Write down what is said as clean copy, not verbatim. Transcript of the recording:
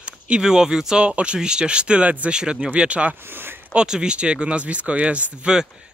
I wyłowił co? Oczywiście sztylet ze średniowiecza. Oczywiście jego nazwisko jest w